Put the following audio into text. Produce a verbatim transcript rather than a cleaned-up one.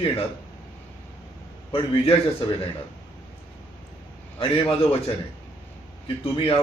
येणार, पण विजयाच्या सभेला येणार. आणि हे माझं वचन आहे की तुम्ही या.